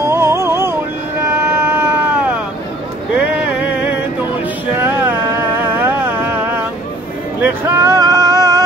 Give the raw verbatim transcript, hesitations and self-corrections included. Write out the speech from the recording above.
כולם קדושה לך.